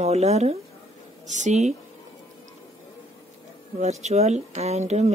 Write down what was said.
Smaller, C virtual and.